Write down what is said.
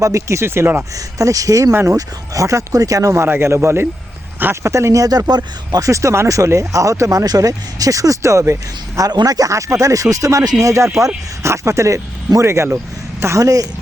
স্বাভাবিক কিছু ছিল না। তাহলে সেই মানুষ হঠাৎ করে কেন মারা গেল বলেন? হাসপাতালে নিয়ে যাওয়ার পর অসুস্থ মানুষ হলে, আহত মানুষ হলে সে সুস্থ হবে, আর ওনাকে হাসপাতালে সুস্থ মানুষ নিয়ে যাওয়ার পর হাসপাতালে মরে গেল। তাহলে